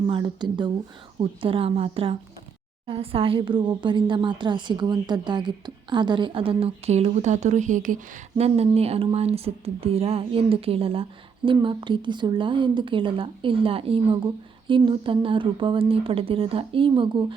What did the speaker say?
ಮಾಡುತ್ತಿದ್ದವು. ಉತ್ತರ ಮಾತ್ರ ಸಾಹೇಬ್ರು ಒಬ್ಬರಿಂದ ಮಾತ್ರ ಸಿಗುವಂಥದ್ದಾಗಿತ್ತು. ಆದರೆ ಅದನ್ನು ಕೇಳುವುದಾದರೂ ಹೇಗೆ? ನನ್ನನ್ನೇ ಅನುಮಾನಿಸುತ್ತಿದ್ದೀರಾ ಎಂದು ಕೇಳಲಾ? ನಿಮ್ಮ ಪ್ರೀತಿ ಸುಳ್ಳಾ ಎಂದು ಕೇಳಲಾ? ಇಲ್ಲ, ಈ ಮಗು, ಇನ್ನೂ ತನ್ನ ರೂಪವನ್ನೇ ಪಡೆದಿರದ ಈ ಮಗು.